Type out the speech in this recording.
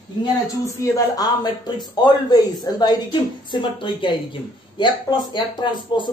ഇങ്ങനെ ചൂസ് ചെയ്താൽ ആ മെട്രിക്സ് ഓൾവേസ് എന്തായിരിക്കും? സിമെട്രിക് ആയിരിക്കും. A plus A transpose.